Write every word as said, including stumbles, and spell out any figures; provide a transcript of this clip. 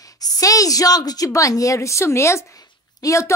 Seis jogos de banheiro, isso mesmo. E eu tô